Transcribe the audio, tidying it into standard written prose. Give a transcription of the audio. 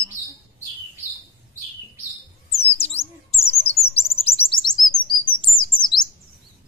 (no speech)